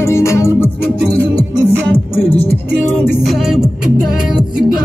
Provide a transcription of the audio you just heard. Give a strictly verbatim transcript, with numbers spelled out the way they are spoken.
Меня, ну посмотри же мне в глаза. Видишь, как я угасаю, пропадая навсегда.